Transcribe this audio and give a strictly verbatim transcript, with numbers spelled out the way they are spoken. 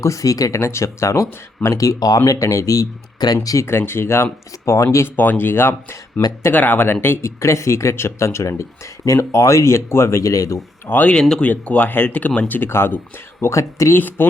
Secret అనేది చెప్తాను. మనకి ఆమ్లెట్ అనేది క్రంచీ క్రంచీగా, స్పాంజీ స్పాంజీగా, మెత్తగా రావాలంటే ఇక్కడే సీక్రెట్ చెప్తాను చూడండి. నేను ఆయిల్ ఎక్కువ వేయలేదు. ఆయిల్ ఎందుకు ఎక్కువ? హెల్త్కి మంచిది కాదు. ఒక త్రీ స్పూన్.